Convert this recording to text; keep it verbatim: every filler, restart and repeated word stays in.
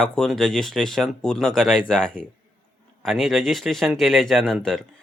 टाकून रजिस्ट्रेशन पूर्ण करायचं आहे आणि रजिस्ट्रेशन केल्याच्या नंतर.